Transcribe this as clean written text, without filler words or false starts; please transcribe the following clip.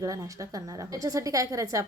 नाश्ता करणार आहोत. त्याच्यासाठी काय करायचं?